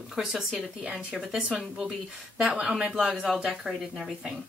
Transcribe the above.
Of course, you'll see it at the end here, but this one will be, that one on my blog is all decorated and everything.